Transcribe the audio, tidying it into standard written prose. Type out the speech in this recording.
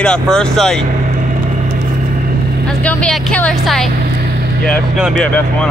Our first site. That's going to be a killer site. Yeah, it's going to be our best one.